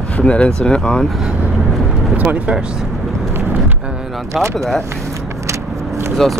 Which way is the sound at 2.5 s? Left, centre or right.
Centre.